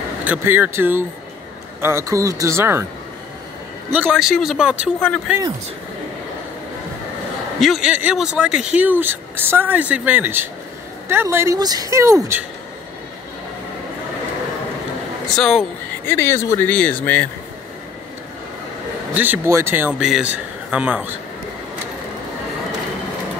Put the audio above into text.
Compared to Crews-Dezurn. Looked like she was about 200 pounds. It was like a huge size advantage. That lady was huge. So it is what it is, man. This your boy Town Biz. I'm out.